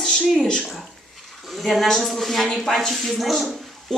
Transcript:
Шишка. Де наші слухняні пальчики знайшли?